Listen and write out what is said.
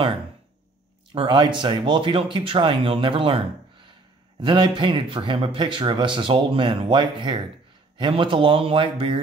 Learn. Or I'd say, well, if you don't keep trying, you'll never learn. And then I painted for him a picture of us as old men, white-haired, him with a long white beard.